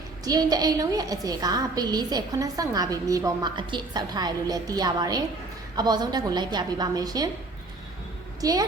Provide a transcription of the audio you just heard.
ဒီအိမ်တအိမ်လုံးရဲ့အကျယ်ကပေ40 85ပေမြေပေါ်မှာအပြည့်စောက်ထားရလို့လည်းသိရပါတယ်။အပေါ်ဆုံးထပ်ကိုလိုက်ပြပေးပါမယ်ရှင်။ဒီအိမ်က